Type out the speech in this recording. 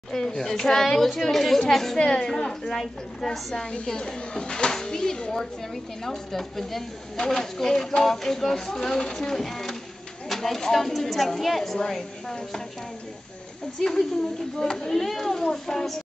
It's trying to detect the light, the sun. Because the speed works and everything else does, but then that way it goes slow too, and the lights don't detect yet. Right. So we're still trying to do it. Let's see if we can make it go a little more fast.